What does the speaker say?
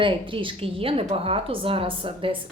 Трішки є, небагато, зараз десь.